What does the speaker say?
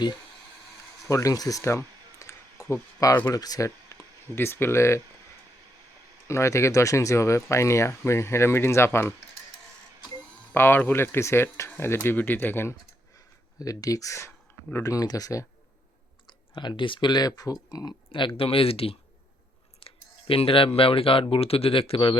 Folding system, খুব powerful একটা set. Display 9 থেকে 10 ইঞ্চি হবে, পাইওনিয়ার, এটা made in Japan. Powerful একটি সেট। এই যে ডিভিডি দেখেন, এই যে ডিস্ক লোডিং নিতেছে। আর ডিসপ্লে একদম HD. Pen drive, memory card, Bluetooth দিয়ে দেখতে পারবে।